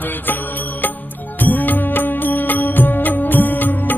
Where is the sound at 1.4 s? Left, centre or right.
Left.